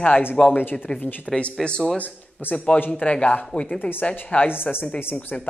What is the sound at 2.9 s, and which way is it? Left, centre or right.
Speech, left.